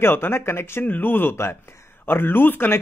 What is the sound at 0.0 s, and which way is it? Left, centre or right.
Speech, left.